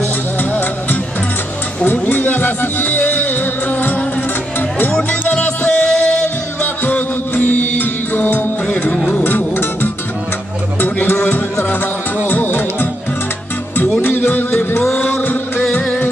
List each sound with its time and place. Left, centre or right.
0.4 s music: left
6.6 s music: left
14.0 s music: left